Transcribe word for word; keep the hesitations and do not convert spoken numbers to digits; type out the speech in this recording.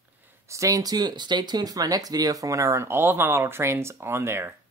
Stay tuned, stay tuned for my next video for when I run all of my model trains on there.